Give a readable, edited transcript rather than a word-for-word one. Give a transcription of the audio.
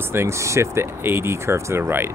Things shift the AD curve to the right.